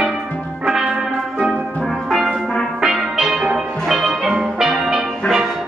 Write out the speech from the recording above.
(no speech)